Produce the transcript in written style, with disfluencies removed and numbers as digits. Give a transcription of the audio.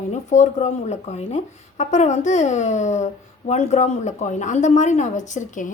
4 gram உள்ள coin, அப்புறம் வந்து 1 கிராம் உள்ள காயின், அந்த மாதிரி நான் வச்சுருக்கேன்.